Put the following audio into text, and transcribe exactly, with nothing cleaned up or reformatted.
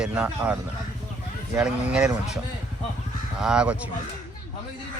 വരുന്ന ആടുന്ന് ഇയാളിങ്ങനെ ഒരു മനുഷ്യൻ ആ കൊച്ചി.